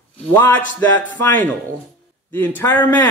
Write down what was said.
Watch that final, the entire match.